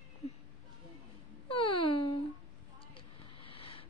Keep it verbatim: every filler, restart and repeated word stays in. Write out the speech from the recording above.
Hmm.